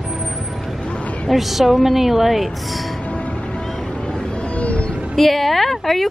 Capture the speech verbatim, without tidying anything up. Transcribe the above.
There's so many lights. Yeah? Are you